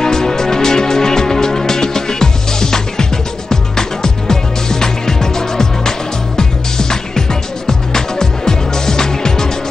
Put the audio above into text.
(no speech)